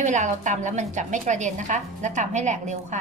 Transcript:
เวลาเราตำแล้วมันจะไม่กระเด็นนะคะ และทำให้แหลกเร็วค่ะ